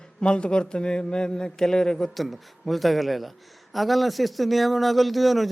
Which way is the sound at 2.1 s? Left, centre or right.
Centre.